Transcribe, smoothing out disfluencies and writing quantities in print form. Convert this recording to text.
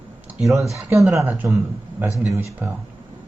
이런 사견을 하나 좀 말씀드리고 싶어요.